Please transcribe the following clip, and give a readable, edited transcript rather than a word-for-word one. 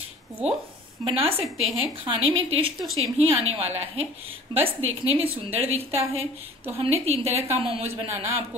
वो बना सकते हैं। खाने में टेस्ट तो सेम ही आने वाला है, बस देखने में सुंदर दिखता है। तो हमने 3 तरह का मोमोज बनाना आपको।